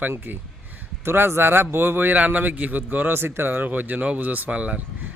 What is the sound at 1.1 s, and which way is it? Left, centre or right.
A man's voice, right.